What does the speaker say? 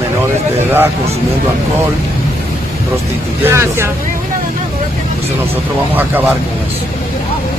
Menores de edad consumiendo alcohol, prostituyéndose. Entonces nosotros vamos a acabar con eso.